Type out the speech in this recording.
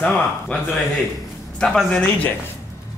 Então, ó, quanto eu errei? O que você tá fazendo aí, Jack?